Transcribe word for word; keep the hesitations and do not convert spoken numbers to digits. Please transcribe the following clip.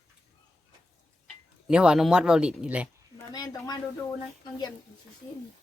เดี๋ยวว่าน้องมอดเว้าลิ้นนี่แหละ มาแม่นต้องมาดูดูนะน้องเยี่ยมสิสิ้น